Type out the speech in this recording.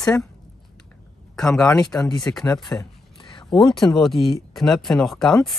Kam gar nicht an diese Knöpfe. Unten, wo die Knöpfe noch ganz